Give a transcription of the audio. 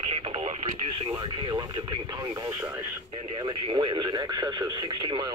Capable of producing large hail up to ping pong ball size and damaging winds in excess of 60 miles.